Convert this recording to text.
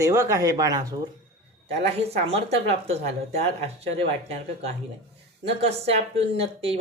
सेवक आहे बाणासूर, त्याला हे सामर्थ्य प्राप्त झालं, त्यात आश्चर्य वाटण्यासारखं काही नाही. न कस्याप्युन्नत्यैव.